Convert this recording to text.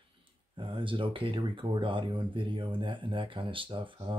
Is it okay to record audio and video and that kind of stuff?